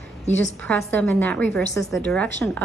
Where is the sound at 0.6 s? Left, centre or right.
Centre.